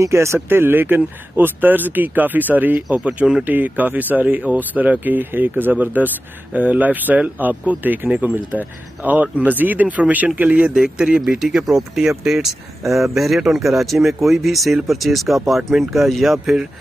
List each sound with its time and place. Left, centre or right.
0.0 s speech: right; by 3.4 s centre
3.4 s speech: right
10.7 s speech: centre